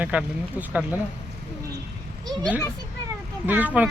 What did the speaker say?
नाही काढलं ना, तूच काढलं ना. डिलीट पण.